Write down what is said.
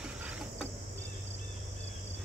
(no speech)